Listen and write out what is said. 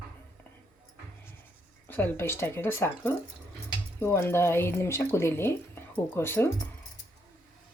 ಸ್ವಲ್ಪ ಇಷ್ಟು ಹಾಕಿದ್ರೆ ಸಾಕು. ಇವು ಒಂದು 5 ನಿಮಿಷ ಕುದೀಲಿ ಹೂಕೋಸು.